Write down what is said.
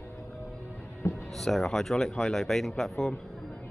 So a hydraulic high-low bathing platform.